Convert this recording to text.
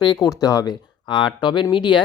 করতে হবে। আর টবের মিডিয়া।